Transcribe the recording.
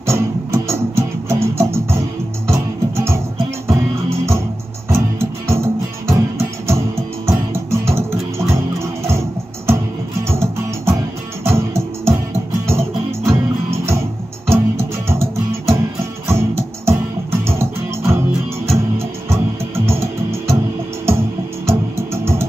(no speech)